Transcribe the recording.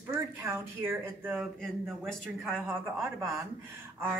Bird count here in the Western Cuyahoga Audubon. Our